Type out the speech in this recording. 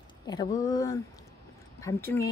여러분, 밤중에.